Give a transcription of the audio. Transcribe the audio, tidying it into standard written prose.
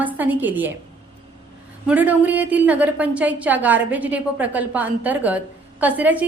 ग्रामस्थांनी केली आहे. मुळडोंगरी येथील नगरपंचायतच्या गार्बेज डेपो प्रकल्पाअंतर्गत कचऱ्याची